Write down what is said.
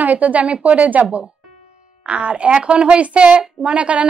হয়তো যে আমি পড়ে যাব। আর এখন হয়েছে মনে করেন।